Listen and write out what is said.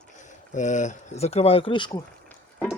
Закриваю кришку.